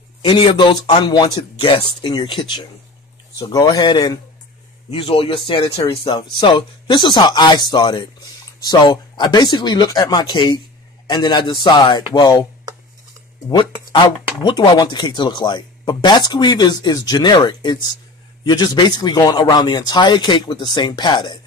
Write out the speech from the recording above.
Any of those unwanted guests in your kitchen. So go ahead and use all your sanitary stuff. So this is how I started. So I basically look at my cake and then I decide, well, what do I want the cake to look like? But Basketweave is generic. You're just basically going around the entire cake with the same pattern.